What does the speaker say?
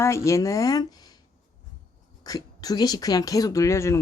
얘는 두 개씩 그냥 계속 눌려주는.